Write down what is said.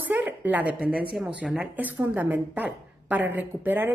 La dependencia emocional es fundamental para recuperar